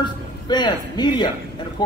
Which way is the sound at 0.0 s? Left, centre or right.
Centre.